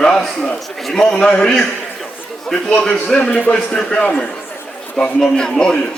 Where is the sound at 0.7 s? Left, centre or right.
Centre.